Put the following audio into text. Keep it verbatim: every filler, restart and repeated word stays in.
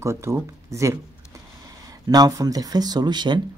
Equal to zero. Now from the first solution,